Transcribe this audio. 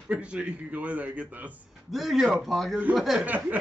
Pretty sure you can go in there and get those. There you go, Paco. Go ahead.